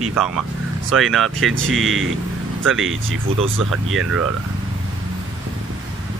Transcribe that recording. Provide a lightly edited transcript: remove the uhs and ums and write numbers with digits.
地方嘛，所以呢，天气这里几乎都是很炎热的。